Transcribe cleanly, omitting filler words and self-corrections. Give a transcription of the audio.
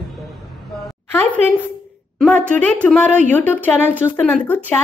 Hi friends, మా today tomorrow YouTube channel చూస్తున్నందుకు చాలా.